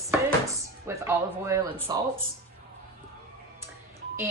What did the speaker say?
It with olive oil and salt.